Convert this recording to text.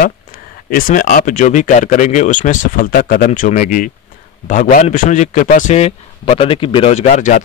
इसमें आप जो भी कार्य करेंगे उसमें सफलता कदम चूमेगी। भगवान विष्णु जी की कृपा से बता दें कि बेरोजगार।